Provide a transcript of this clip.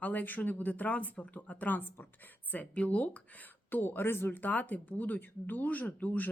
Але якщо не буде транспорту, а транспорт – це білок, то результати будуть дуже-дуже.